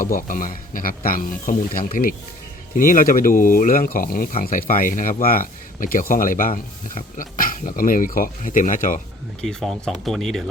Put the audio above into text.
บอกเรามานะครับ ตามข้อมูลทางเทคนิค ทีนี้เราจะไปดูเรื่องของผังสายไฟนะครับว่ามันเกี่ยวข้องอะไรบ้างนะครับ เราก็ไม่วิเคราะห์ให้เต็มหน้าจอ เมื่อกี้ฟ้องสองตัวนี้เดี๋ยว